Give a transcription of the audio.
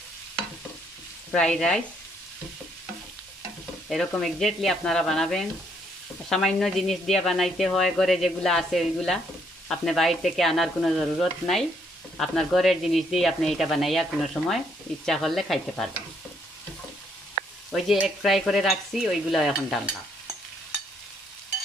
Fried rice এরকম exactly আপনারা বানাবেন। সামান্য জিনিস দিয়ে বানাইতে হয়, ঘরে যেগুলা আছে ওইগুলা, আপনি বাইরে থেকে আনার কোনো জরুরত নাই। আপনার ঘরের জিনিস দিয়ে আপনি এটা বানাইয়া কোনো সময় ইচ্ছা করলে খাইতে পারবেন। ওই যে এগ ফ্রাই করে রাখছি, ওইগুলো এখন ডাললাম।